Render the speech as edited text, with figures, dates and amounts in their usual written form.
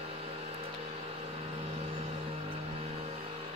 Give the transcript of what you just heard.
(no speech)